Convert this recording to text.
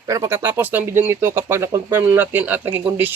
Pero pagkatapos ng video nito, kapag na-confirm natin at naging condition